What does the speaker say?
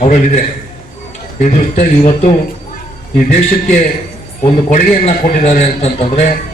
ಅವರಲ್ಲಿದೆ. ಈ ದೃಷ್ಟಿಯಾಗಿ ಇವತ್ತು ಈ ದೇಶಕ್ಕೆ ಒಂದು ಕೊಡುಗೆಯನ್ನ ಕೊಟ್ಟಿದ್ದಾರೆ ಅಂತಂತಂದ್ರೆ.